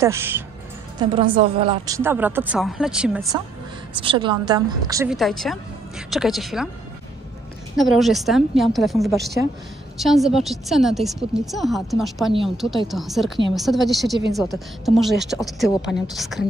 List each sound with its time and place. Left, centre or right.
0.0 s a woman's voice: centre
3.9 s a woman's voice: centre
5.1 s a woman's voice: centre
7.7 s a woman's voice: centre